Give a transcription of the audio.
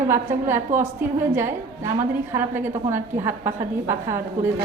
বাচ্চাগুলো এত অস্থির হয়ে যায়, আমাদেরই খারাপ লাগে তখন আর কি, হাত পাখা দিয়ে পাখা করে।